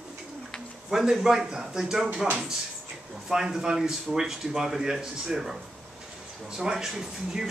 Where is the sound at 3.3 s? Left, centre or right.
Centre.